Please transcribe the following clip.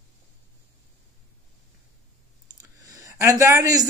And that is